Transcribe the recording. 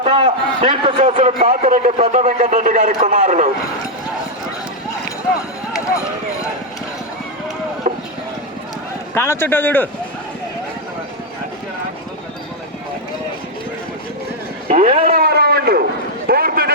కీర్తిశేషులు తాతిరెడ్డి పెద్ద వెంకటరెడ్డి గారి కుమారులు. కానొచ్చుటో చూడు. ఏడవ రౌండ్ పూర్తి.